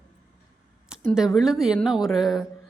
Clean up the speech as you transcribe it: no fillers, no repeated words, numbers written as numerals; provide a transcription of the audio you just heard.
இந்த விழுது என்ன ஒரு